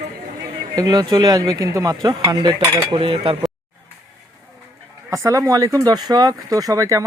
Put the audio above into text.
এগুলো চলে আসবে কিন্তু মাত্র 100 টাকা করে। তারপর আসসালামু আলাইকুম দর্শক, তো সবাই কেমন?